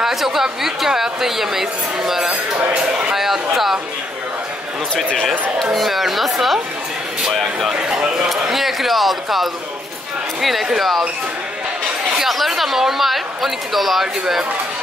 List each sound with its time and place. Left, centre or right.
0.0 s a woman's voice: centre
2.7 s a sound: right
3.2 s a sound: centre
4.9 s speech: centre
5.6 s speech: centre
7.9 s a woman's voice: centre
12.2 s speech: centre